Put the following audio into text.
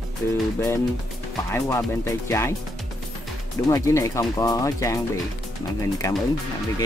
Từ bên phải qua bên tay trái. Đúng là chiếc này không có trang bị màn hình cảm ứng.